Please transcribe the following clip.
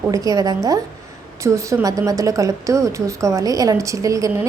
ఉడికే విధంగా చూస్తూ మధ్య మధ్యలో కలుపుతూ చూసుకోవాలి. ఇలాంటి చిల్లులు గిన్నెని.